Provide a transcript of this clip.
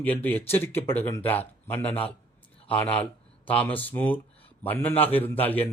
என்று எச்சரிக்கப்படுகின்றார் மன்னனால். ஆனால் Thomas Moore மன்னனாக இருந்தால் என்ன?